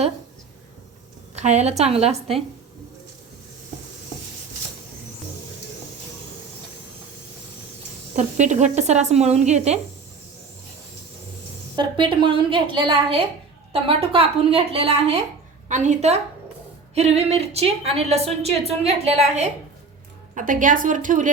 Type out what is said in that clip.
खायला चांगलं असतंय. तर पीठ घट्टसर असं मळून घेते. तर पीठ मळून घेतलेलं आहे, टमाटो कापून घेतलेला आहे आणि इथं हिरवी मिरची आणि लसूण चेचून घेतलेला आहे. आता गॅसवर ठेवले.